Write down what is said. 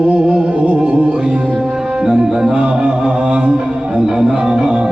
ยนั่นละนา นั่นละนา